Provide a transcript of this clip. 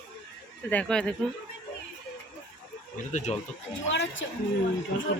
তো দেখো, দেখো। এটা তো জল তো কম। জোয়ার হচ্ছে। জল।